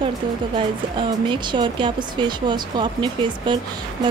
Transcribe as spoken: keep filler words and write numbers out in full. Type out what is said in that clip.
करते हो तो guys make sure कि आप उस फेस वॉश को अपने फेस पर।